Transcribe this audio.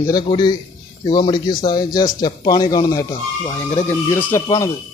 5.5 കോടി രൂപ മുടക്കി സ്ഥാപിച്ച സ്റ്റെപ്പാണ് ഈ കാണുന്നത് കേട്ടോ. ഭയങ്കര ഗംഭീര സ്റ്റെപ്പാണത്.